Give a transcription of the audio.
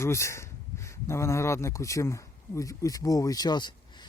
На винограднику, чим учбовий час.